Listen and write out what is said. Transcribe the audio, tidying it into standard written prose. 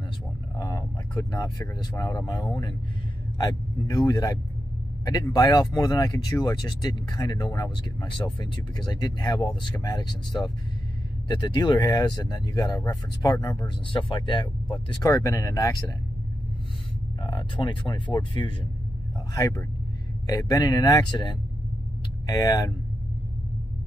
This one. I could not figure this one out on my own, and I knew that I didn't bite off more than I can chew. I just didn't kind of know what I was getting myself into because I didn't have all the schematics and stuff that the dealer has, and then you got to reference part numbers and stuff like that. But this car had been in an accident. 2020 Ford Fusion hybrid. It had been in an accident, and